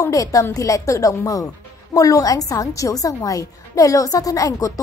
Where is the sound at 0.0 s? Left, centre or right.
Left.